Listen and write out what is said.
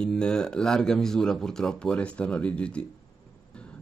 In larga misura purtroppo restano rigidi.